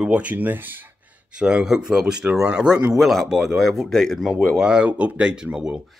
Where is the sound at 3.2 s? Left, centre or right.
Centre.